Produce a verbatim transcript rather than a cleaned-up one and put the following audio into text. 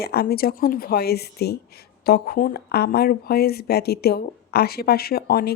আমি যখন ভয়েস দিই তখন আমার ভয়েস ব্যতীতও আশেপাশে অনেক।